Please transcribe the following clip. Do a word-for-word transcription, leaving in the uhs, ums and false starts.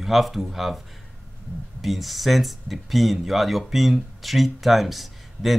You have to have been sent the pin, you have your pin three times. Then.